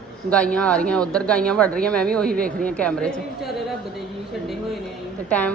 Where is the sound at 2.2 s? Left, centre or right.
Right.